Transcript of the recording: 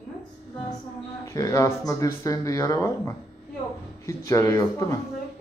Daha sonra Ki aslında dirseğinde yara var mı? Yok. Hiç yara yok, değil mi?